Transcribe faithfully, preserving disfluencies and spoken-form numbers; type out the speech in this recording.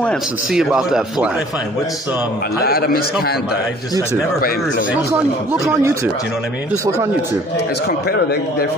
Glance and see about that flag. What can I find? What's um? A lot of misconduct. I just I've YouTube. never heard of Look on look on YouTube. Do you know what I mean? Just look on YouTube. It's compared. They, they're.